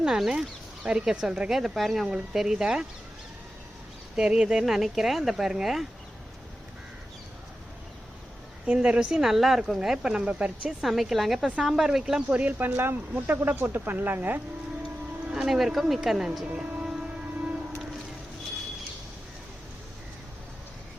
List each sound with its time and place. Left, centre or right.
0.0 s speech: centre
4.1 s speech: centre
8.6 s speech: centre
12.4 s speech: right
15.3 s speech: centre
16.6 s music: centre